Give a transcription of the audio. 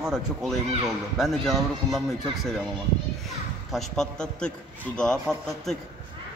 Çok olayımız oldu. Ben de canavarı kullanmayı çok seviyorum ama. Taş patlattık, dudağı patlattık.